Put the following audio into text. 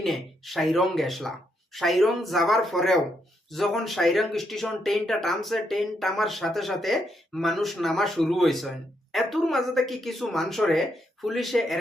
সাইরং গেছলা। সাইরং যাবার পরেও যখন সাইরং স্টেশন ট্রেনটা টামছে, ট্রেন টামার সাথে সাথে মানুষ নামা শুরু হয়েছে। এতুর মাঝে থাকি কিছু মানুষরে পুলিশে।